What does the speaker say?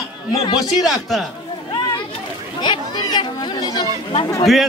म बसिराख्दा।